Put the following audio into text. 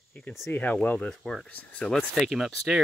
You can see how well this works. So let's take him upstairs.